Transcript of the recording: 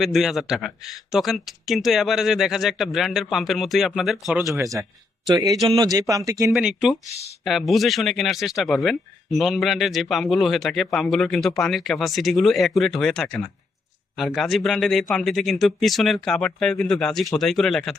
2000 টাকা। তখন কিন্তু এভারেজে দেখা যায় একটা ব্র্যান্ডের পাম্পের মতোই আপনাদের খরচ হয়ে যায়। তো এই জন্য যে পাম্পটি কিনবেন একটু বুঝে শুনে কেনার চেষ্টা করবেন। নন ব্র্যান্ডের যে পাম্পগুলো হয়ে থাকে পাম্পগুলোর কিন্তু পানির ক্যাপাসিটিগুলো অ্যাকুরেট হয়ে থাকে না। আর গাজী ব্র্যান্ডের এই পাম্পটিতে কিন্তু পিছনের কাভারটাও কিন্তু গাজী খোদাই করে লেখা।